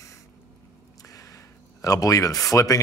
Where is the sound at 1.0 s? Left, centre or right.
Left.